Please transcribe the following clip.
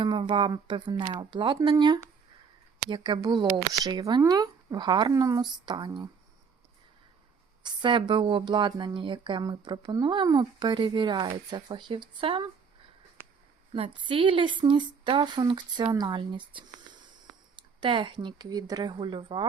Вам пивне обладнання, яке було вживані в гарному стані. Все БУ обладнання, яке ми пропонуємо, перевіряється фахівцем на цілісність та функціональність. Технік відрегулював.